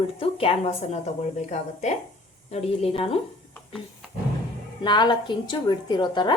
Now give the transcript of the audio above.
ಬಿಡ್ತು ಕ್ಯಾನ್ವಾಸನ್ನು ತಗೊಳ್ಬೇಕಾಗತ್ತೆ. ನೋಡಿ, ಇಲ್ಲಿ ನಾನು 4 ಇಂಚು ಬಿಡ್ತಿರೋ ಥರ.